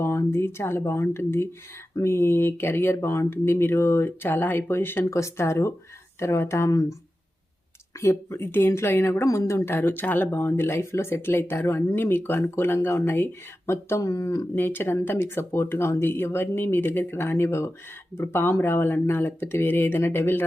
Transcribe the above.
బాగుంది, చాలా బాగుంటుంది. మీ కెరియర్ బాగుంటుంది. మీరు చాలా హై పొజిషన్కి వస్తారు. తర్వాత దేంట్లో అయినా కూడా ముందుంటారు. చాలా బాగుంది. లైఫ్లో సెటిల్ అవుతారు. అన్నీ మీకు అనుకూలంగా ఉన్నాయి. మొత్తం నేచర్ అంతా మీకు సపోర్ట్గా ఉంది. ఎవరిని మీ దగ్గరికి రానివ్వవు. ఇప్పుడు పాము రావాలన్నా లేకపోతే వేరే ఏదైనా డెవిల్.